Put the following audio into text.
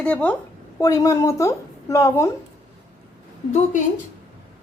দেব পরিমাণ মতো লবণ, 2 পিঞ্চ।